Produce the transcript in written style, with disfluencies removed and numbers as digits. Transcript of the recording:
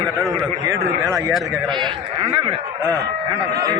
கேட்டு மேலே 5000 கேட்குறாங்க.